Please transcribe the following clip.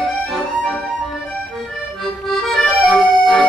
(no speech)